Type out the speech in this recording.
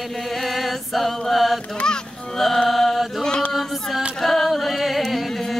Ладум, ладум сакалеле.